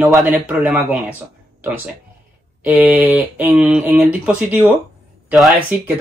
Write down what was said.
No va a tener problema con eso. Entonces, en el dispositivo te va a decir qué